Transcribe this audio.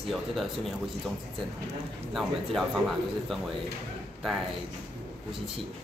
有这个睡眠呼吸中止症，那我们治疗方法就是分为戴呼吸器。